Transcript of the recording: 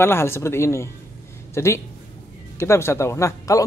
Hal seperti ini. Jadi kita bisa tahu. Nah, kalau